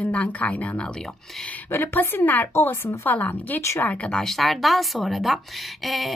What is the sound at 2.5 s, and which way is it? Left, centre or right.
Speech, left.